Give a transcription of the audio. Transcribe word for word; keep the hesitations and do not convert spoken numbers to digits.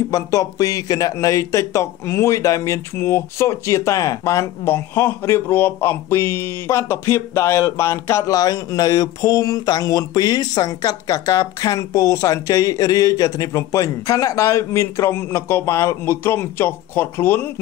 បន្ទាប់ពីគណនី TikTok មួយដែលមានឈ្មោះសុជាតាបានបង្ហោះរៀបរាប់អំពីបាតុភាពដែលបានកើតឡើងនៅភូមិតាងួនពីរសង្កាត់កាកាបខណ្ឌពោធិ៍សែនជ័យរាជធានីភ្នំពេញខណៈដែលមានក្រុមនគរបាលមួយក្រុមចុះឃាត់ខ្លួន។